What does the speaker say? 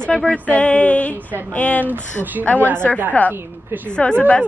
It's my birthday, and I won Surf Cup, so it's the best.